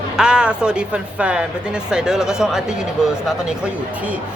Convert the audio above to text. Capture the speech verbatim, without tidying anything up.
อ่าสวัสดีแฟนๆ p e t i Insider แล้วก็ช่อง Arty Universe นะ ตอนนี้เขาอยู่ที่